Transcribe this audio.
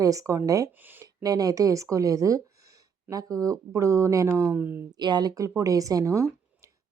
వేసుకోండి, నేనైతే వేసుకోలేదు. నాకు ఇప్పుడు నేను యాలకుల పొడి వేసాను.